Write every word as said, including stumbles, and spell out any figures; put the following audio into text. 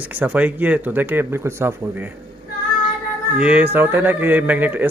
इसकी सफाई की है तो देखिए बिल्कुल साफ़ हो गए। ये ऐसा होता है ना कि ये मैग्नेट।